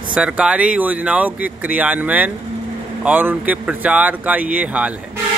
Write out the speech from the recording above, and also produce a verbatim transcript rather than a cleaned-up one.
सरकारी योजनाओं के क्रियान्वयन और उनके प्रचार का ये हाल है।